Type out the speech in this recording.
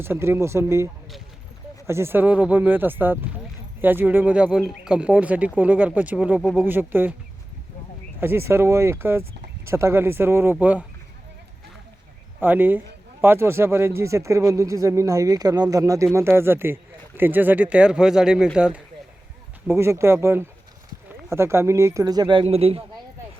संत्री, मोसंबी अशी सर्व रोपं मिळत असतात. याच व्हिडिओमध्ये आपण कंपाऊंडसाठी कोनोकार्पसची पण रोपं बघू शकतोय. अशी सर्व एकच छताखाली सर्व रोपं आणि 5 वर्षापर्यंत जी शेतकरी बंधूंची जमीन हायवे, कॅनॉल, धरणात, विमानतळात जाते, त्यांच्यासाठी तयार फळझाडे मिळतात. बघू शकतोय आपण. आता कामिनी 1 किलोच्या बॅगमधील.